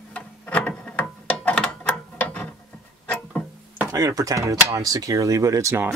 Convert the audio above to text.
I'm going to pretend it's on securely, but it's not.